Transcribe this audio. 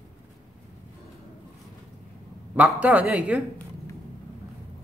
막다 아니야, 이게?